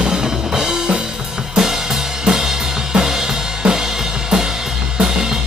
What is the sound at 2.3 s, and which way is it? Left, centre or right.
Drum kit, centre.